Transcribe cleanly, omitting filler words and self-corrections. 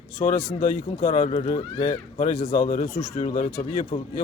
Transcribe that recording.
Sonrasında yıkım kararları ve para cezaları, suç duyuruları tabii.